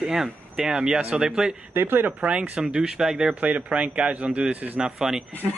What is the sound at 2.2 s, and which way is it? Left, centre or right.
Speech, centre.